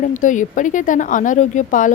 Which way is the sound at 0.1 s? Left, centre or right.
Left.